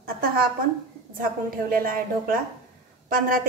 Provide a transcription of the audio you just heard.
आता हा आपण झाकून ठेवलेला आहे ढोकळा. 15 ते